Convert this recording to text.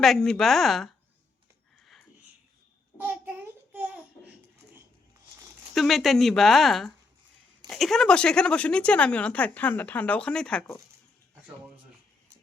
Bag নিবা? তুমি এটা নিবা? এখানে বসো, এখানে বসো, নিচে নামিও না, থাক, ঠান্ডা ঠান্ডা, ওখানেই থাকো। আচ্ছা, আমার কাছে।